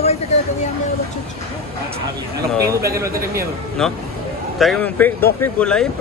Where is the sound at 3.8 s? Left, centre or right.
Centre.